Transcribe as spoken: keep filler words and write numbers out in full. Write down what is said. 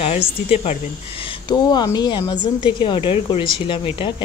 Charge দিতে পারবেন। তো আমি অ্যামাজন থেকে অর্ডার করেছিলাম এটা।